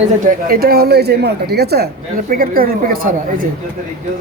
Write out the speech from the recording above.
এই যেটা, এটা হলো এই যে মালটা, ঠিক আছে? এটা প্যাকেট করে, প্যাকেট ছাড়া, এই যে।